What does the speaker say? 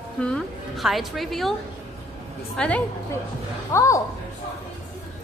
Height reveal? I think. Oh!